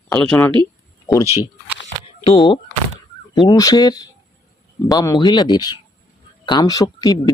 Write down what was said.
আলোচনাটি করছি। তো পুরুষের বা মহিলাদের কামশক্তি।